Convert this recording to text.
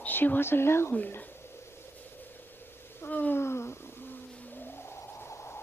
She was alone. Oh.